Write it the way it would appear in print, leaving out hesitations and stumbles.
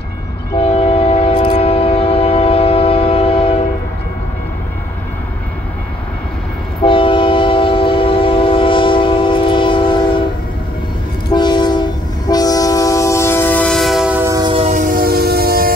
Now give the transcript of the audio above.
(no speech)